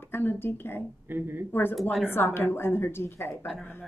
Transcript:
and a DK? Mm-hmm. Or is it one sock and her DK? But I don't remember.